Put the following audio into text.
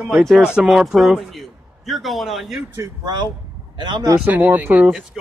Right there's some more proof. You're going on YouTube, bro. And I'm not There's some more proof.